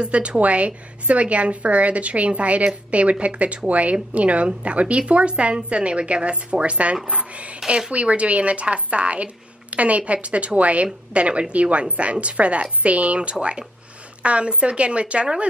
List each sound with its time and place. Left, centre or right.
0.0 s a woman's voice: right